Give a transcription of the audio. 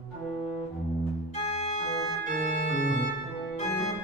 (no speech)